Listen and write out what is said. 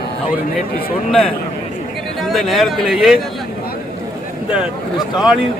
அவர் நேற்று சொன்ன அந்த நேரத்திலேயே இந்த திரு ஸ்டாலின்.